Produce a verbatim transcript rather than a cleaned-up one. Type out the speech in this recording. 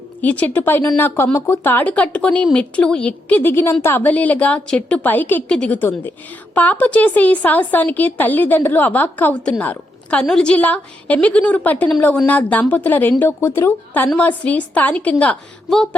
ఈ చెట్టు పైనున్న కొమ్మకు తాడు కట్టుకుని మెట్లు ఎక్కి దిగినంత అవలీలగా చెట్టు పైకి ఎక్కి దిగుతుంది. పాప చేసే ఈ సాహసానికి తల్లిదండ్రులు అవాక్కవుతున్నారు. కర్నూలు జిల్లా ఎమ్మిగనూరు పట్టణంలో ఉన్న దంపతుల రెండో కూతురు తన్వాశ్రీ స్థానికంగా ఓ.